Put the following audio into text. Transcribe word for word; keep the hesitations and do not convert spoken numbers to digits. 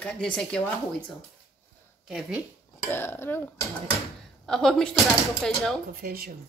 Cadê esse aqui é o arroz, ó. Quer ver? Quero. Arroz misturado com feijão. Com feijão.